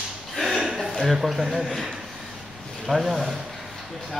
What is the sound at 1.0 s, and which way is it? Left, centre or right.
Speech, centre.